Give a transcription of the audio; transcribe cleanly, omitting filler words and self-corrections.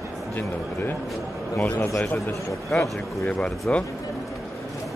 Dzień dobry. Można zajrzeć do środka? Dziękuję bardzo.